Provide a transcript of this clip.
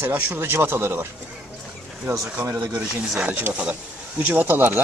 Mesela şurada cıvataları var. Biraz da kamerada göreceğiniz yerde cıvatalar. Bu cıvatalarda